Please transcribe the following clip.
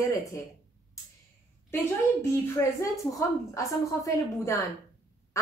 به جای be present می‌خوام، اصلا می‌خوام فعل بودن.